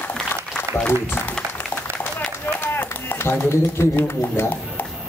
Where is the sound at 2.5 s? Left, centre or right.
Left.